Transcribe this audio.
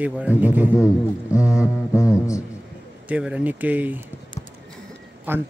त्यही भएर निकै।